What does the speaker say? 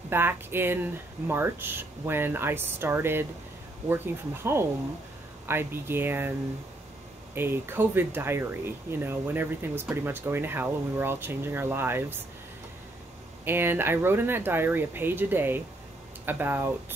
Back in March, when I started working from home, I began a COVID diary, you know, when everything was pretty much going to hell and we were all changing our lives. And I wrote in that diary a page a day about